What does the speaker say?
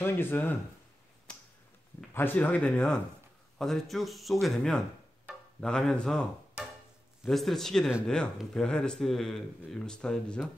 천연깃은 발시를 하게 되면 화살이 쭉 쏘게 되면 나가면서 rest를 치게 되는데요. Bare rest 스타일이죠.